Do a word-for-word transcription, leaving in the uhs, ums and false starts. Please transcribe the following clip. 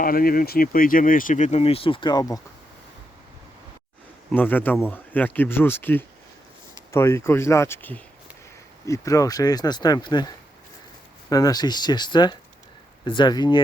Ale nie wiem, czy nie pojedziemy jeszcze w jedną miejscówkę obok. No wiadomo, jakie brzuski, to i koźlaczki. I proszę, jest następny na naszej ścieżce. Zawinie.